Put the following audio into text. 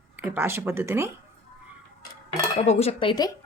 हे पहा, अशा पद्धतीने बघू शकता इथे.